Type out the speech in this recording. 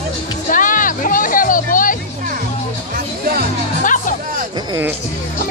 Stop. Come over here, little boy. Malcolm.